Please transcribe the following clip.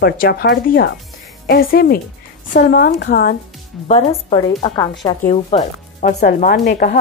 पर्चा फाड़ दिया। ऐसे में सलमान खान बरस पड़े आकांक्षा के ऊपर और सलमान ने कहा।